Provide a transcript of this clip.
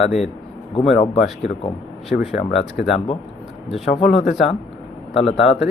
তাদের ঘুমের অভ্যাস কীরকম সে বিষয়ে আমরা আজকে জানব। যে সফল হতে চান তাহলে তাড়াতাড়ি।